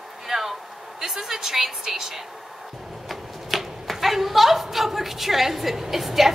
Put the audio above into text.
No, this is a train station. I love public transit. It's definitely